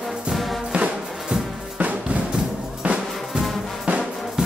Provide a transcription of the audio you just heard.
(no speech)